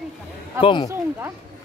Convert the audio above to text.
¿Cómo? Zunga.